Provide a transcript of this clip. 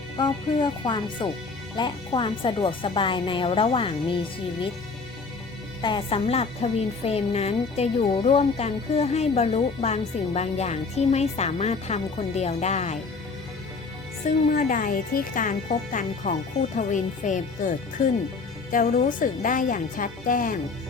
ก็เพื่อความสุขและความสะดวกสบายในระหว่างมีชีวิต แต่สำหรับ Twin Flame นั้นจะอยู่ร่วมกันเพื่อให้บรรลุบางสิ่งบางอย่างที่ไม่สามารถทำคนเดียวได้ ซึ่งเมื่อใดที่การพบกันของคู่ Twin Flame เกิดขึ้น จะรู้สึกได้อย่างชัดแจ้ง